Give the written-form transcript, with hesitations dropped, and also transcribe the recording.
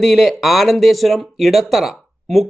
Anandeshwaram, Edathara,